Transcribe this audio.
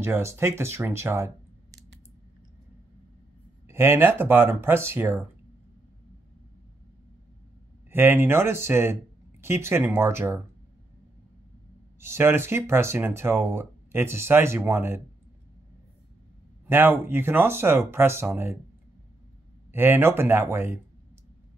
Just take the screenshot. And at the bottom, press here. And you notice it keeps getting larger. So just keep pressing until it's the size you want it. Now you can also press on it and open that way.